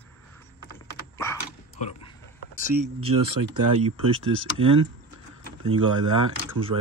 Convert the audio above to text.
Hold up. See, just like that, you push this in, then you go like that, it comes right.